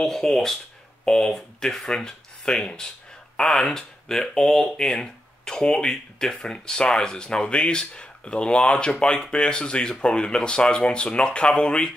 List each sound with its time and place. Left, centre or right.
0.0 s speech: centre